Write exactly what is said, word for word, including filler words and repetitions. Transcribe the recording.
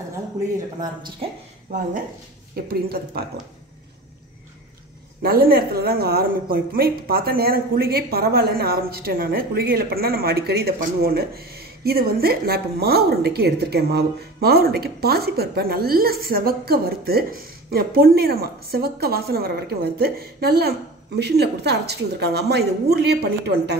அதனால் குளிகையில் பண்ண ஆரம்பிச்சிருக்கேன். வாங்க எப்படின்றத பார்க்கலாம். நல்ல நேரத்தில் தான் அங்கே ஆரம்பிப்போம் எப்பவுமே. இப்போ பார்த்தா நேரம் குளிகை பரவாயில்லன்னு ஆரம்பிச்சிட்டேன் நான். குளிகையில் பண்ணால் நம்ம அடிக்கடி இதை பண்ணுவோன்னு. இது வந்து நான் இப்போ மாவு உருண்டைக்கு எடுத்திருக்கேன். மாவு மாவு உருண்டைக்கு பாசிப்பருப்பை நல்லா செவக்க வறுத்து, பொன்னிறமாக செவக்க வாசனை வர வரைக்கும் வறுத்து நல்லா மிஷினில் கொடுத்து அரைச்சிட்டு வந்திருக்காங்க. அம்மா இதை ஊர்லேயே பண்ணிட்டு வந்துட்டாங்க.